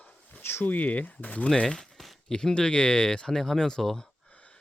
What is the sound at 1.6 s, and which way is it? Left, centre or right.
Speech, centre.